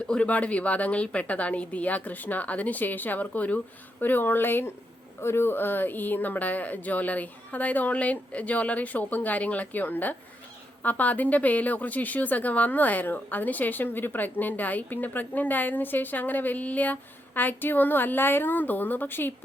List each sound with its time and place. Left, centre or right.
0.1 s a woman's voice: centre